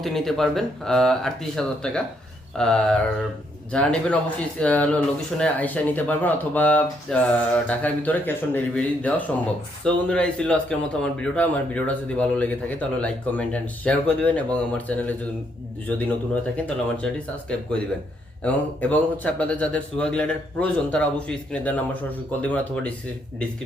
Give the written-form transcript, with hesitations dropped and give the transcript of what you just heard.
নিতে পারবেন 38,000 টাকা। আর যারা নেবেন অবশ্যই লোকেশনে আইসা নিতে পারবেন, অথবা ঢাকার ভিতরে cash on delivery দেওয়া সম্ভব। তো বন্ধুরা, এই ছিল আজকের মতো আমার ভিডিওটা। আমার ভিডিওটা যদি ভালো লেগে থাকে তাহলে like, comment and share করে দেবেন, এবং আমার চ্যানেলে যদি নতুন হয়ে থাকেন তাহলে আমার চ্যানেলটি সাবস্ক্রাইব করে দিবেন। এবং হচ্ছে আপনাদের যাদের সুগার গ্লাইডার প্রয়োজন তারা অবশ্যই স্ক্রিনে দেওয়ার নাম্বার সরাসরি কল দেবেন অথবা ডিসক্রিপশন।